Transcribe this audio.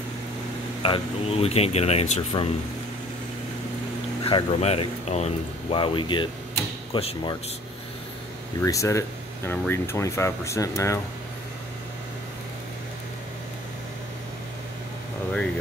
We can't get an answer from HygroMatik on why we get question marks. You reset it, and I'm reading 25% now. Oh, there you go.